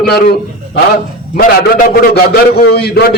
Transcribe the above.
ఉన్నారు. మరి అటువంటప్పుడు గద్దరుకు ఇటువంటి.